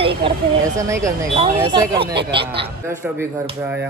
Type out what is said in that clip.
ऐसा नहीं करने का, ऐसा करने का। जस्ट अभी घर पे आया।